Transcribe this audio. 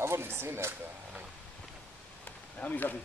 I wouldn't have seen that though. I mean, How many's up?